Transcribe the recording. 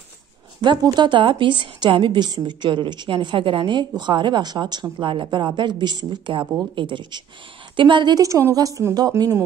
Və burada da biz cəmi bir sümük görürük. Yəni fəqərəni yuxarı və aşağı çıxıntılarla bərabər bir sümük qəbul edirik. Deməli, dedik ki, onurğa sütununda minimum